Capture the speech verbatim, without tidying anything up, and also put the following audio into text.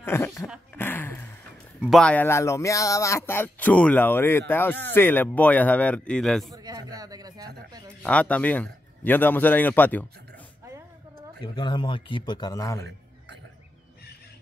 Vaya, la lomeada va a estar chula ahorita. Yo sí les voy a saber y les... Ah, también. ¿Y dónde vamos a hacer ahí en el patio? ¿Y por qué no lo hacemos aquí, pues, carnal?